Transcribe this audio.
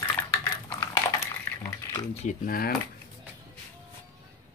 ปืนฉีดน้ำ